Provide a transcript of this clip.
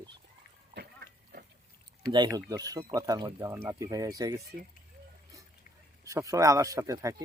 যাই হোক দর্শক, কথার মধ্যে আমার নাতি ভাই এসে গেছে, সবসময় আমার সাথে থাকে।